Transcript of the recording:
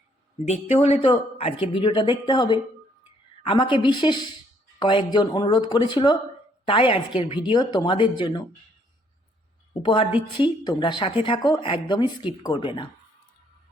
দেখতে হলে তো আজকের ভিডিওটা দেখতে হবে। আমাকে বিশেষ কয়েকজন অনুরোধ করেছিল, তাই আজকের ভিডিও তোমাদের জন্য উপহার দিচ্ছি। তোমরা সাথে থাকো, একদমই স্কিপ করবে না।